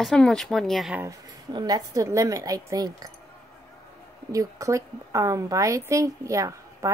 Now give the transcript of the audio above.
That's how much money I have. And that's the limit, I think. You click buy, I think. Yeah, buy.